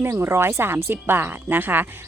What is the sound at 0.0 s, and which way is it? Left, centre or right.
A woman's voice, right.